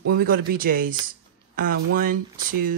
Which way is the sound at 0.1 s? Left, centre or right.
Right.